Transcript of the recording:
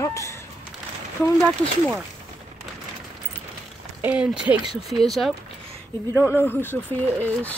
Coming back with some more. And take Sophia's out. If you don't know who Sophia is,